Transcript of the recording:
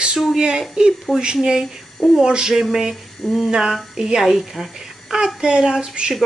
I później ułożymy na jajkach. A teraz